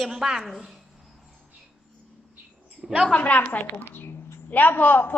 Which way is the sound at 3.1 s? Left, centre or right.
Left.